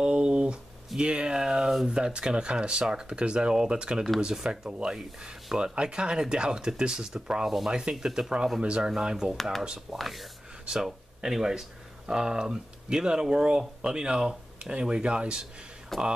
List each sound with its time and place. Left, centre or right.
0.0 s a sound: right
1.9 s speech: right
7.4 s speech: centre
9.1 s speech: centre
9.9 s speech: centre
10.7 s speech: centre
15.9 s speech: centre